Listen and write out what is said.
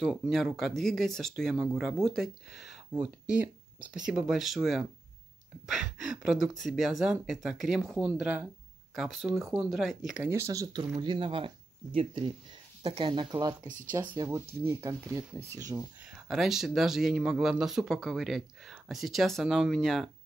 у меня рука двигается, что я могу работать. Вот. И спасибо большое продукции Биозан. Это крем Хондра, капсулы Хондра и, конечно же, турмалинова Г3. Такая накладка. Сейчас я вот в ней конкретно сижу. Раньше даже я не могла в носу поковырять, а сейчас она у меня.